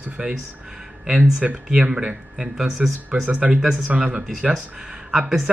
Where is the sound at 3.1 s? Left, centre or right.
Right.